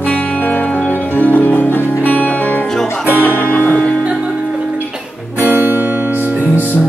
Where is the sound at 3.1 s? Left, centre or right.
Left.